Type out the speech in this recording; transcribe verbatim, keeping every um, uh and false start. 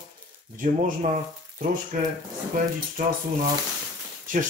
gdzie można troszkę spędzić czasu na cieszeniu.